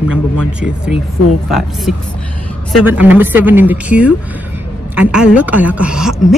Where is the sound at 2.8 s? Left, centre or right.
Centre.